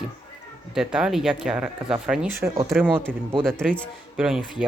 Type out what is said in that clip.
Деталі, як я казав раніше, отримувати він буде 30 мільйонів євро.